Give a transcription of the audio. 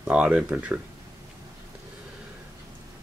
Not infantry.